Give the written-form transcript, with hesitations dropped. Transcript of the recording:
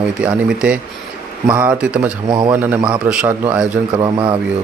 આવી હતી. આ નિમિત્તે મહાઆરતી તેમજ હવન અને મહાપ્રસાદનું આયોજન કરવામાં આવ્યું.